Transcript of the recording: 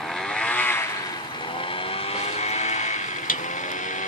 (no speech)